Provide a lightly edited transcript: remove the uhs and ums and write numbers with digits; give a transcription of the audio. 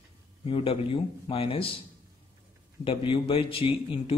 Mu W minus W by G into